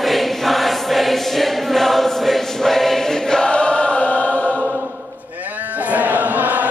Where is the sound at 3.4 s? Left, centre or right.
Left.